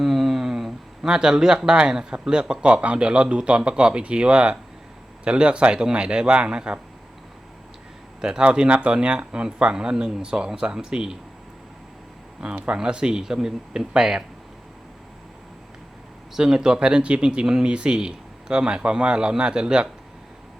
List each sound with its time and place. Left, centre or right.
0.0 s speech: centre
8.2 s speech: centre
12.4 s speech: centre
16.3 s speech: centre